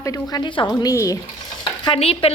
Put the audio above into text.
ไปดูคันที่สองนี่ คันนี้เป็น